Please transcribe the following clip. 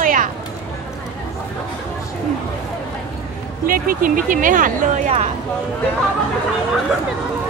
ยอ่ะ เรียกพี่คิมพี่คิมไม่หันเลยอ่ะ